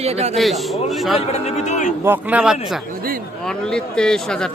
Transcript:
23, সব বকনা বাচ্চা, অনলি 23,000।